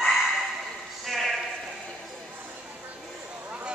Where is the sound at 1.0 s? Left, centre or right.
Centre.